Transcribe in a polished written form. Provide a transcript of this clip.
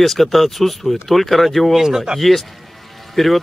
Резко-то отсутствует, только радиоволна. Есть. Вперед.